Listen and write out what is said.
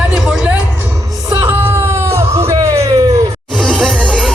त्यांनी फोडले सहा फुगे.